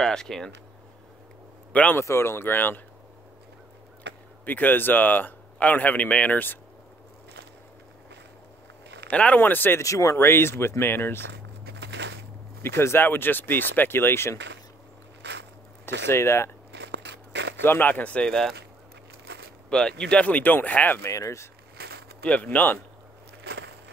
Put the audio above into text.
Trash can. But I'm gonna throw it on the ground because I don't have any manners. And I don't want to say that you weren't raised with manners, because that would just be speculation to say that. So I'm not going to say that. But you definitely don't have manners. You have none.